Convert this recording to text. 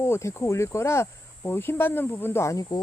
데크 올릴 거라 뭐 힘 받는 부분도 아니고.